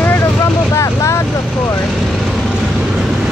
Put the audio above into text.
Heard a rumble that loud before.